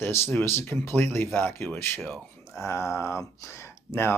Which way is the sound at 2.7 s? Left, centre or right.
Left.